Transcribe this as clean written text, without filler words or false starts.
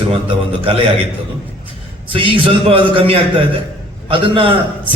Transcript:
ಇರುವಂತ ಒಂದು ಕಲೆ ಆಗಿತ್ತು ಅದು. ಸೊ ಈಗ ಸ್ವಲ್ಪ ಅದು ಕಮ್ಮಿ ಆಗ್ತಾ ಇದೆ. ಅದನ್ನ.